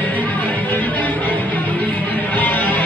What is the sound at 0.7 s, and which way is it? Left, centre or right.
Music, left.